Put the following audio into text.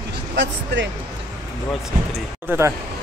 23. 23. Вот это.